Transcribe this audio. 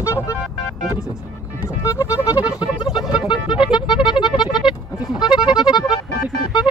156, 157, 158, 159, 160, 162, 163.